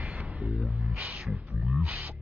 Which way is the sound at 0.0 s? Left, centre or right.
Right.